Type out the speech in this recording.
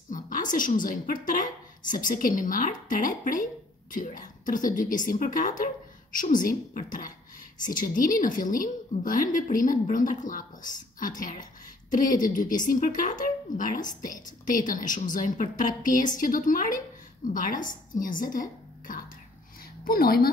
Më pas e shumëzojmë për 3, sepse kemi marrë 3 prej tyre. 32 pjesëtim për 4, shumëzim për 3. Siç e dini, në fillim bëhen veprimet brenda kllapës. Atëherë, 32 pjesëtim për 4, baras 8. 8-ën e shumëzojmë për 3 pjesë që do të marrim, baras 24. Punojmë.